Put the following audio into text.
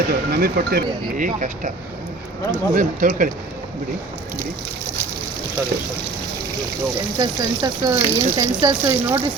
ನಮಗೆ ಕೊಟ್ಟಿರೋ ಈ ಕಷ್ಟ ತಿಳ್ಕೊಳ್ಳಿ, ಬಿಡಿ ಬಿಡಿ. ಸೆನ್ಸಸ್, ಸೆನ್ಸಸ್ ಏನು ಸೆನ್ಸಸ್ ನೋಡ್ರಿ.